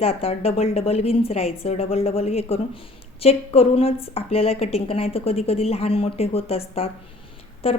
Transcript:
जातात. Double double विंचरायचं, double double हे करून check करूनच आपल्याला कटिंग, नाही तर कधी कधी लहान मोठे होत असतात. तर.